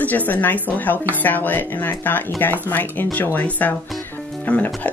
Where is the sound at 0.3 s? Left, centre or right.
Left.